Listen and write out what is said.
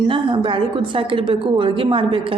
ಇನ್ನು ಬ್ಯಾಳಿ ಕುದ್ಸಾಕಿಡ್ಬೇಕು, ಹೋಳ್ಗೆ ಮಾಡ್ಬೇಕು.